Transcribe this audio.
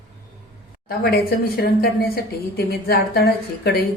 आता वड्याचं मिश्रण करण्यासाठी इथे मी जाड तळाची कढई.